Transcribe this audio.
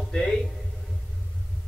Voltei.